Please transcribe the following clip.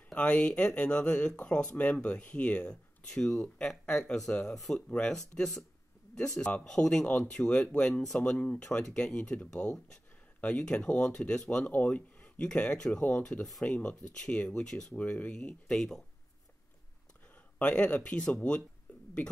I add another cross member here to act as a footrest. This is holding on to it when someone trying to get into the boat. You can hold on to this one, or you can actually hold on to the frame of the chair, which is very stable. I add a piece of wood because